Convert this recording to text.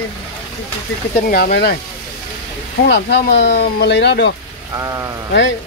Cái chân ngàm này này không làm sao mà lấy ra được. Đấy.